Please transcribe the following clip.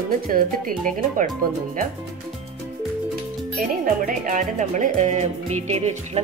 ഒന്നും ചേർത്തിട്ടില്ലെങ്കിലും കുഴപ്പമൊന്നുമില്ല. ഇനി നമ്മുടെ ആദ്യം നമ്മൾ ബീറ്റ് ചെയ്ത് വെച്ചിട്ടുള്ള